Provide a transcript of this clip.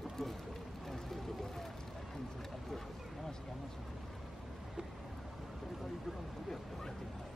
山梨。東海ブランドでやってる。やってる。はい。